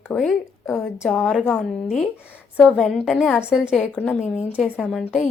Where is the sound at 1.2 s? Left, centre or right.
Centre.